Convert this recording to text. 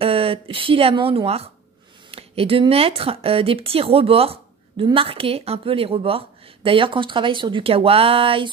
filament noir et de mettre des petits rebords, de marquer un peu les rebords. D'ailleurs, quand je travaille sur du kawaii,